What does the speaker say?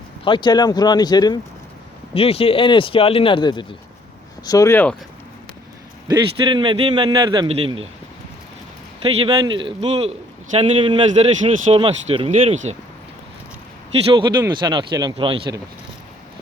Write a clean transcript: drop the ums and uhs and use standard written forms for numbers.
Hak Kelam Kur'an-ı Kerim diyor ki en eski hali nerededir diyor. Soruya bak. Değiştirilmediğim ben nereden bileyim diyor. Peki ben bu kendini bilmezlere şunu sormak istiyorum. Diyorum ki hiç okudun mu sen Hak Kelam Kur'an-ı Kerim'i?